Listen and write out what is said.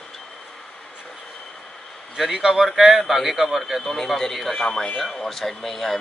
जरी का वर्क है, धागे का वर्क है, दोनों का जरी का काम आएगा। और साइड में यहाँ।